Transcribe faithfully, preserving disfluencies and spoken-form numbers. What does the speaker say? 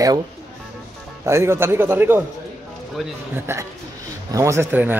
Está rico, está rico, está rico. Vamos a estrenar.